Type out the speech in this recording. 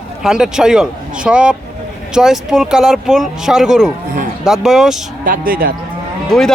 100 সাইওয়াল, সব choiceful colourful ষাঁড় গরু। দাঁত বয়স? দাঁত দুই দাঁত। দুই।